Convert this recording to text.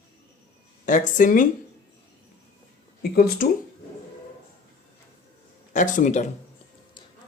1 semi equals to 100 metre.